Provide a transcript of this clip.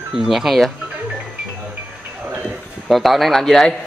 Gì nhạc hay vậy? Còn tao đang làm gì đây?